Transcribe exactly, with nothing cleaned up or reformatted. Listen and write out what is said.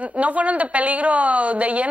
No fueron de peligro de lleno.